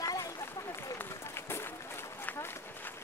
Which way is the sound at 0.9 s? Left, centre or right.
Left.